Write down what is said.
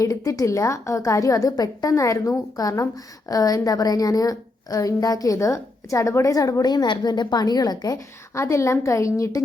എടുത്തിട്ടില്ല. കാര്യം അത് പെട്ടെന്നായിരുന്നു. കാരണം എന്താ പറയുക, ഞാൻ ഉണ്ടാക്കിയത് ചടപൊടേ ചടപൊടേന്നായിരുന്നു എന്റെ പണികളൊക്കെ. അതെല്ലാം കഴിഞ്ഞിട്ട്.